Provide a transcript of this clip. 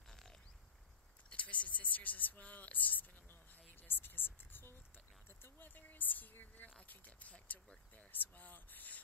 the Twisted Sisters as well. It's just been a little hiatus because of the cold, but now that the weather is here, I can get back to work there as well.